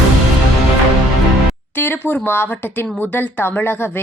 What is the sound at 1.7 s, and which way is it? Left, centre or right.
Speech, left.